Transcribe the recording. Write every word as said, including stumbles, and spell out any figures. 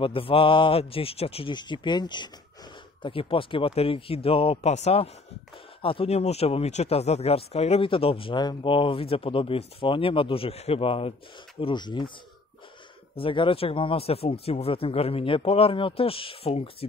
dwadzieścia trzydzieści pięć. Takie płaskie bateryjki do pasa. A tu nie muszę, bo mi czyta z nadgarstka i robi to dobrze, bo widzę podobieństwo. Nie ma dużych chyba różnic. Zegareczek ma masę funkcji, mówię o tym Garminie. Polar miał też funkcji.